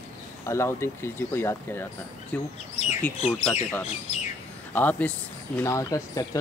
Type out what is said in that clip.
अलाउद्दीन खिलजी को याद किया जाता है। क्यों? उसकी क्रूरता के कारण। आप इस मीनार का स्ट्रक्चर।